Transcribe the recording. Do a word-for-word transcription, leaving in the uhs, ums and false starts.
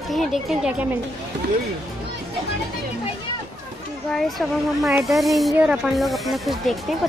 हैं, देखते हैं क्या क्या मिलता है। गाइस अब हम मम्मा इधर रहेंगे और अपन लोग अपना कुछ देखते हैं।